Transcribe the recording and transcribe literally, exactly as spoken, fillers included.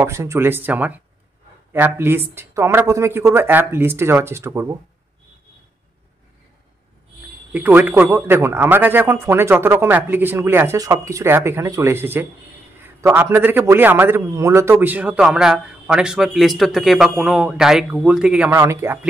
Option চলে এসেছে আমার অ্যাপ লিস্ট। তো আমরা প্রথমে কী করবো, অ্যাপ লিস্টে যাওয়ার চেষ্টা করব, একটু ওয়েট করব। দেখুন আমার কাছে এখন ফোনে যত রকম অ্যাপ্লিকেশনগুলি আছে সব কিছুর অ্যাপ এখানে চলে এসেছে। তো আপনাদেরকে বলি, আমাদের মূলত বিশেষত আমরা অনেক সময় প্লে স্টোর থেকে বা কোনো ডাইরেক্ট গুগল থেকে আমরা অনেক অ্যাপ্লিকেশন।